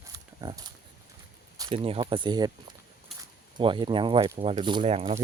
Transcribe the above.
เส้นนี้เขาก็สิเฮ็ดฮั้วเฮ็ดหยังไว้ เพราะว่าฤดูแล้งเนาะ